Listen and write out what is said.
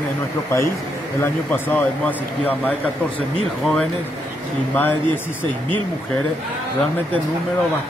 En nuestro país, el año pasado hemos asistido a más de 14.000 jóvenes y más de 16.000 mujeres, realmente número bastante.